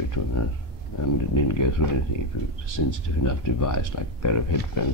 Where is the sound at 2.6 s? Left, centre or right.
Left.